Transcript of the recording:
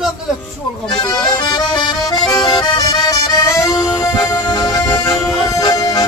Эле түшүп алган.